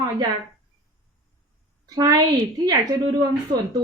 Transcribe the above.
อยาก ใครที่อยากจะดูดวงส่วนตัว